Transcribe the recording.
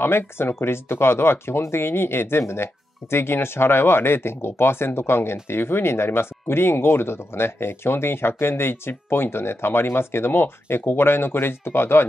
アメックスのクレジットカードは基本的に全部ね、税金の支払いは 0.5% 還元っていう風になります。グリーンゴールドとかね、基本的に100円で1ポイントね、貯まりますけども、ここら辺のクレジットカードは